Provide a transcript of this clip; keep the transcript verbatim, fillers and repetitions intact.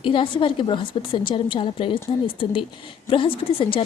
ఈ రాశి వారికి బృహస్పతి సంచారం చాలా ప్రయోజనాన్ని ఇస్తుంది. బృహస్పతి సంచారం.